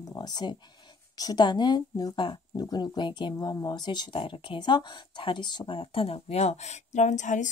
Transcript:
무엇을 주다는 누가 누구누구에게 무엇 무엇을 주다 이렇게 해서 자릿수가 나타나고요. 이런 자릿수.